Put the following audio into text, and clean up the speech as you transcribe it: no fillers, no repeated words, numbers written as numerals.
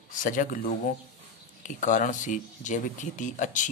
सजग लोगों के कारण से जैविक खेती अच्छी।